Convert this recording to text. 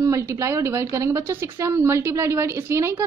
Multiply और divide करेंगे। बच्चों 6 से हम मल्टीप्लाई डिवाइड इसलिए नहीं कर